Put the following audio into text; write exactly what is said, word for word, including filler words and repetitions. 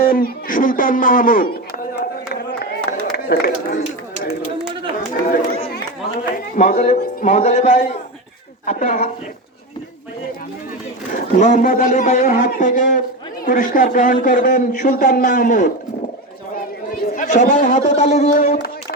সুলতান মাহমুদ। মাহমুদ আলী ভাই, আপনার মোহাম্মদ আলী ভাইয়ের হাত থেকে পুরস্কার গ্রহণ করবেন সুলতান মাহমুদ। সবাই হাতে তালি দিয়ে।